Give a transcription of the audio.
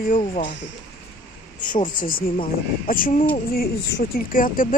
Уваги. Шорти знімаю. А чому що тільки АТБ?